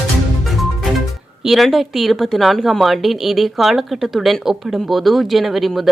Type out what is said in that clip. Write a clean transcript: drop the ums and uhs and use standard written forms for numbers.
2024ஆம் ஆண்டின் இதே காலகட்டத்துடன் ஒப்பிடும்போது ஜனவரி முதல்